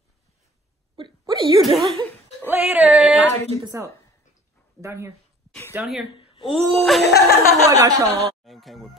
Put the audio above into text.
What are you doing? Later. Check this out. Down here. Down here. Ooh, I got y'all.